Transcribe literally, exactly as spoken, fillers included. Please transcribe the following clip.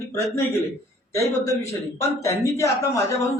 प्रयत्नही केले, त्याहीबद्दल विषय नाही. पण त्यांनी ते आता माझ्यापासून.